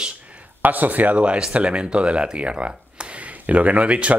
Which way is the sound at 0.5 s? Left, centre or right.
Right.